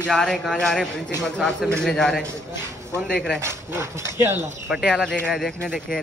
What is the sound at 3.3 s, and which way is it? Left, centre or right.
Speech, centre.